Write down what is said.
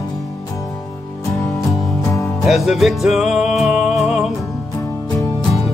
As the victim.